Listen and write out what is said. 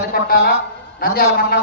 కొట్టాల, నంద్యాల మండలం.